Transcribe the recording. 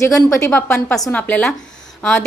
जे गणपती बाप्पांपासून आपल्याला.